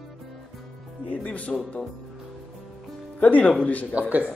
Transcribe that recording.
એ દિવસો તો કદી ન ભૂલી શકાય.